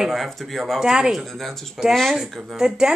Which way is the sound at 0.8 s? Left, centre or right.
Centre.